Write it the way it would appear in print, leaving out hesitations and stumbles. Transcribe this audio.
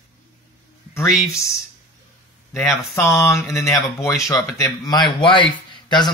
Briefs, they have a thong, and then they have a boy short. But my wife doesn't